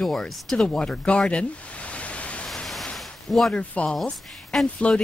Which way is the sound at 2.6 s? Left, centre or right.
Centre.